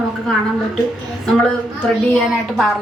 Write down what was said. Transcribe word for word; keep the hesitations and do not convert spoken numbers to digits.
നമുക്ക് കാണാൻ പറ്റും. നമ്മൾ ത്രെഡ് ചെയ്യാനായിട്ട് പാർലർ.